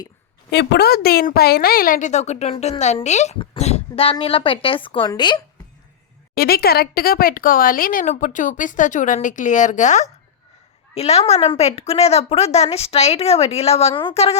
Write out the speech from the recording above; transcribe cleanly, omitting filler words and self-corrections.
ఇప్పుడు దీనిపైన ఇలాంటిది ఒకటి ఉంటుందండి, దాన్ని ఇలా పెట్టేసుకోండి. ఇది కరెక్ట్గా పెట్టుకోవాలి. నేను ఇప్పుడు చూపిస్తా చూడండి క్లియర్గా. ఇలా మనం పెట్టుకునేటప్పుడు దాన్ని స్ట్రైట్గా పెట్టి ఇలా వంకరగా.